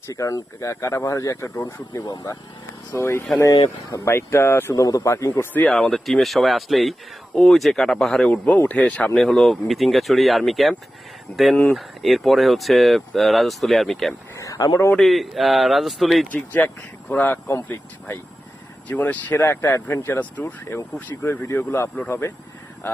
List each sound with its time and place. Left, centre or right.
0.1 s speech: left
4.7 s speech: left
5.3 s speech: left
5.6 s speech: centre
8.3 s speech: centre
9.1 s speech: centre
11.3 s speech: centre
11.7 s speech: centre
14.3 s a sound: left
14.9 s speech: centre
16.3 s speech: left